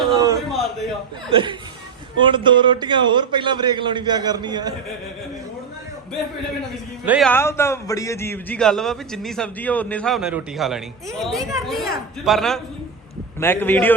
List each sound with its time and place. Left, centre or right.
0.1 s a sound: centre
1.3 s a man's voice: centre
7.0 s a man's voice: centre